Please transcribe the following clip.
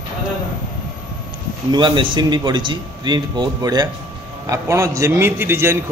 ନୂଆ ମେସିନ୍ ବି ପଡ଼ିଛି। ପ୍ରିଣ୍ଟ ବହୁତ ବଢ଼ିଆ। ଆପଣ ଯେମିତି ଡିଜାଇନ୍।